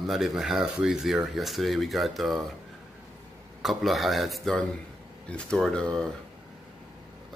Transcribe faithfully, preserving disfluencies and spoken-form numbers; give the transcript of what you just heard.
I'm not even halfway there. Yesterday we got a couple of hi-hats done, installed a